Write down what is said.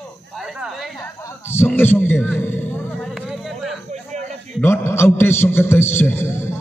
সঙ্গে সঙ্গে নট আউটের সংকেত এসছে।